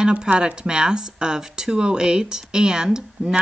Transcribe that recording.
Final product mass of 208 and